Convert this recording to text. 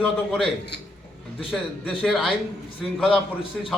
করে দেশের আইন শৃঙ্খলা পরিস্থিতি।